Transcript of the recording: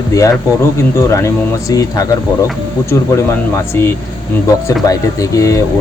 দেওয়ার পরও কিন্তু রানী মৌমাছি থাকার পরও প্রচুর পরিমাণ মাছি বক্সের বাইরে থেকে।